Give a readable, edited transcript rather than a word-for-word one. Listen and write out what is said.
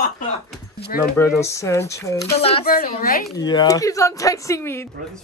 Lamberto Sanchez. The last Lamberto, right? Yeah. He keeps on texting me.